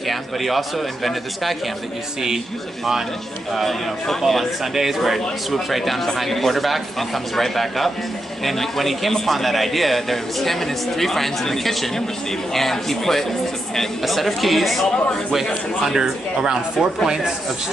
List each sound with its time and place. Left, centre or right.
0.1 s a man's voice: centre
3.5 s a man's voice: centre
4.7 s a man's voice: centre
15.9 s speech: centre